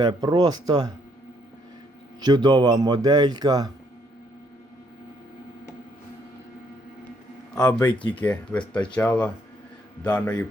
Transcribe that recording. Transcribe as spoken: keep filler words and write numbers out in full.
Просто чудова моделька. Аби тільки вистачало даної.